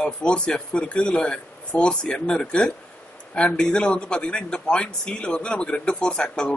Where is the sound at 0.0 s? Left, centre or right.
Centre.